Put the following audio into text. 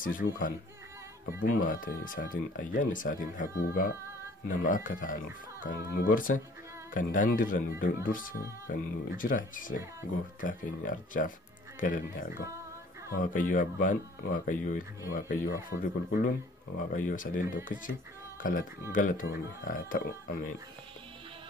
Barsiisuu kan abbummaa ta'e isaatiin ayyaana isaatiin haguugaa nama akka taanuuf kan nu gorse, kan daandiirra nu durse, kan nu jiraachise gooftaa keenya arjaaf galanni haa ga'u. Waaqayyo Abbaan, Waaqayyo Ilmi, Waaqayyo Hafuurri Qulqulluun, Waaqayyo sadeen tokkichi galatoome haa ta'u. Ameen.